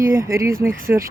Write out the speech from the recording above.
Різних сортів.